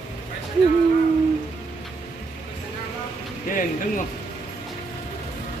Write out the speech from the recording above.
Gendeng loh.